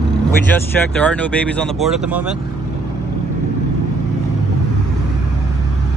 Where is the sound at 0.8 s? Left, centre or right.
Centre.